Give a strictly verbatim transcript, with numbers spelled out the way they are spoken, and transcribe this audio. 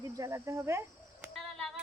প্রদীপ জ্বালাতে হবে।